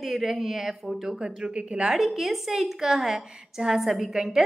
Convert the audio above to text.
दे रहे हैं। फोटो खतरों के खिलाड़ी के सेट का है, जहां सभी कंटेस्टेंट।